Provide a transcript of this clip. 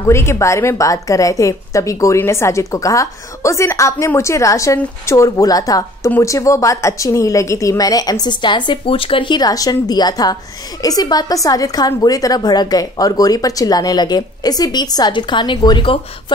गोरी के बारे में बात कर रहे थे। तभी गोरी ने साजिद को कहा, उस दिन आपने मुझे राशन चोर बोला था तो मुझे वो बात अच्छी नहीं लगी थी। मैंने एमसी स्टैन से पूछकर ही राशन दिया था। इसी बात पर साजिद खान बुरी तरह भड़क गए और गोरी पर चिल्लाने लगे। इसी बीच साजिद खान ने गोरी को।